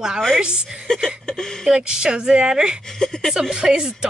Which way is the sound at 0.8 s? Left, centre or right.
Centre.